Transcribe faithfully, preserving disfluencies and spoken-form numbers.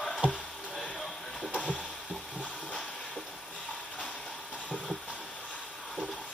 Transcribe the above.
There you go.